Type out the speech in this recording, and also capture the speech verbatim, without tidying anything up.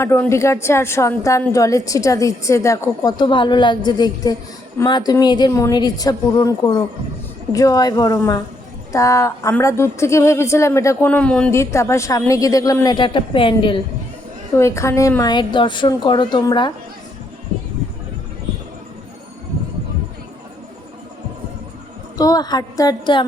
ডন্ডি কাটছে আর সন্তান জলের ছিটা দিচ্ছে। দেখো কত ভালো লাগছে দেখতে। মা, তুমি এদের মনের ইচ্ছা পূরণ করো, জয় বড় মা। তা আমরা দূর থেকে ভেবেছিলাম এটা কোনো মন্দির, তারপর সামনে গিয়ে দেখলাম না, এটা একটা প্যান্ডেল। তো এখানে মায়ের দর্শন করো তোমরা। তো হাঁটতে হাঁটতে।